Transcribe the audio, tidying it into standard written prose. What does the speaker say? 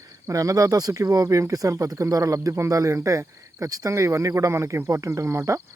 మరి అన్నదాత సుఖీభవ పిఎం కిసాన్ పథకం ద్వారా లబ్ధి పొందాలి అంటే ఖచ్చితంగా ఇవన్నీ కూడా మనకి ఇంపార్టెంట్ అనమాట.